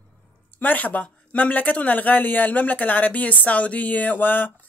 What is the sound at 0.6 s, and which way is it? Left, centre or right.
Speech, left.